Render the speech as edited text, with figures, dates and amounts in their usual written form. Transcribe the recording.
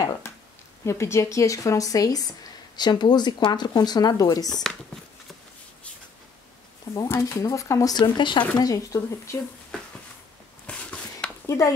Ela. Eu pedi aqui, acho que foram 6 shampoos e 4 condicionadores. Tá bom? Ah, enfim, não vou ficar mostrando que é chato, né, gente? Tudo repetido. E daí